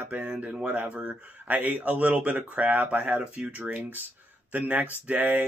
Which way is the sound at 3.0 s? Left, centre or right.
Centre.